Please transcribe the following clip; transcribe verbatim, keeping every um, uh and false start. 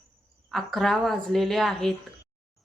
अकरा वाजलेले आहेत.